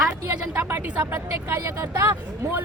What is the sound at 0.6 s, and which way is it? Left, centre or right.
Speech, right.